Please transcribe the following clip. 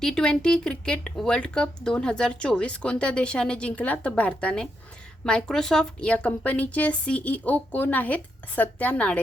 T20 cricket world cup 2024 कोणत्या देशाने जिंकला? तर भारताने. मायक्रोसॉफ्ट या कंपनीचे CEO कोण आहेत? सत्या.